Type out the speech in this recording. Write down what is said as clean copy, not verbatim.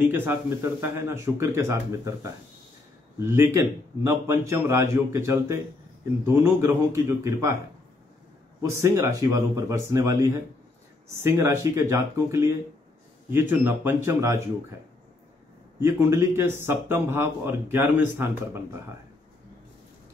के साथ मित्रता है, ना शुक्र के साथ मित्रता है, लेकिन नवपंचम राजयोग के चलते इन दोनों ग्रहों की जो कृपा है वो सिंह राशि वालों पर बरसने वाली है। सिंह राशि के जातकों के लिए ये जो नवपंचम राजयोग है ये कुंडली के सप्तम भाव और 11वें स्थान पर बन रहा है।